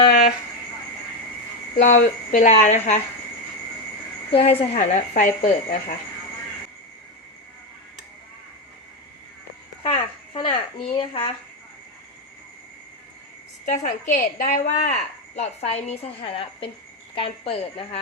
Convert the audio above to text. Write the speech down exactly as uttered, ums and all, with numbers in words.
รอเวลานะคะ เพื่อให้สถานะไฟเปิดนะคะ ค่ะ ขณะนี้นะคะ จะสังเกตได้ว่าหลอดไฟมีสถานะเป็นการเปิดนะคะ